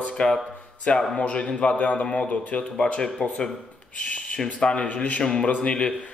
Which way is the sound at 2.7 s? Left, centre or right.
Left.